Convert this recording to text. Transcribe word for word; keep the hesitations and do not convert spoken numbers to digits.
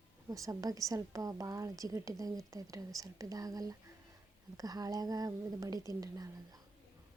ಸಬ್ಬಕ್ಕಿ ಸ್ವಲ್ಪ ಭಾಳ ಜಿಗಟಿದ್ದಂಗೆ ಇರ್ತೈತೆ ರೀ ಅದು, ಸ್ವಲ್ಪ ಇದಾಗಲ್ಲ. ಅದಕ್ಕೆ ಹಾಳ್ಯಾಗ ಇದು ಬಡಿತೀನಿ ರೀ ನಾನು ಅದು.